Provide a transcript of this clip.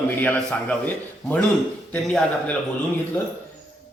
मीडियाला सांगावे म्हणून त्यांनी आज आपल्याला बोलवून घेतलं.